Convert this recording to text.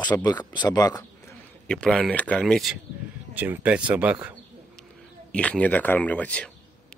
Собак и правильно их кормить, чем 5 собак их не докармливать.